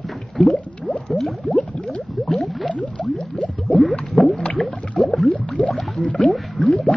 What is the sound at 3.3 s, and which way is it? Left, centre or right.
Boiling, left.